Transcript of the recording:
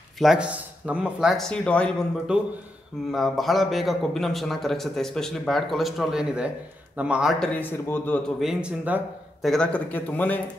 ನಮ್ಮ flax seed oil ಬಂದ್ಬಿಟ್ಟು ಬಹಳ ಬೇಗ ಕೊಬ್ಬಿನಂಶನ ಕರಗಿಸುತ್ತೆ. Especially bad cholesterol ಏನಿದೆ ನಮ್ಮ ಆರ್ಟರೀಸ್ ಇರ್ಬೋದು ಅಥವಾ ವೇನ್ಸಿಂದ ತೆಗೆದಾಕೋದಕ್ಕೆ ತುಂಬಾ.